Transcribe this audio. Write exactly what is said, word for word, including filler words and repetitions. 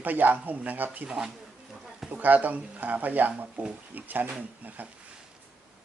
ผ้ายางหุ้มนะครับที่นอน ลูกค้าต้องหาผ้ายางมาปูอีกชั้นหนึ่งนะครับ